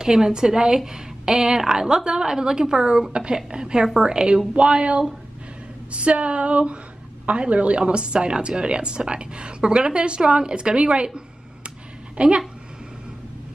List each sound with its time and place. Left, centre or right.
0.0 s a woman's voice: centre
12.2 s a woman's voice: right